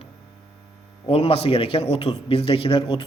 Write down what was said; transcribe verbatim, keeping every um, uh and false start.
Olması gereken otuz. Bizdekiler otuz.